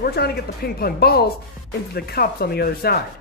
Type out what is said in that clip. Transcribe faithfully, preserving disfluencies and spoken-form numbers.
We're trying to get the ping pong balls into the cups on the other side.